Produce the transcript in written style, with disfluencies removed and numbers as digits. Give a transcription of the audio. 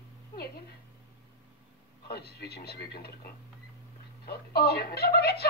Nie wiem. Chodź, zwiedzimy sobie pięterko. To O! idziemy. Powietrza!